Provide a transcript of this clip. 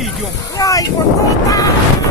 Ay, gordota.